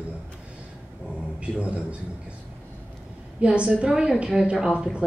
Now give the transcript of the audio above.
필요하다고 생각했습니다. Yeah, so throwing your character off the cliff.